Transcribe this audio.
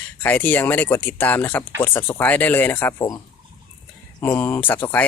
ใครที่ยังไม่ได้กดติดตามนะครับ กด subscribe ได้เลยนะครับผม มุม subscribe.